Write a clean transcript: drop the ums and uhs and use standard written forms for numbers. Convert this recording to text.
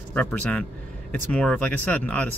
represent. It's more of, like I said, an odyssey.